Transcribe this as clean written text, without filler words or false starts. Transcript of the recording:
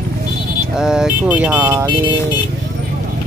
Kuj yog li.